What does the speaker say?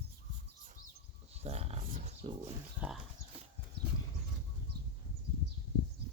30ค่ะ